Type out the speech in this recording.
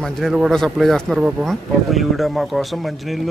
మంచినీళ్ళు కూడా సప్లై చేస్తున్నారు పాపం. పాపం ఈవిడ మా కోసం మంచినీళ్ళు.